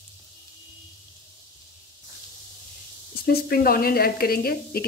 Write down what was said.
इसमें spring onion add करेंगे, लेकिन।